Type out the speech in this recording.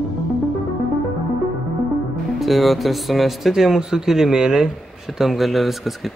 Tai vat ir sumesti tie mūsų kilimėliai. Šitam gale viskas kaip.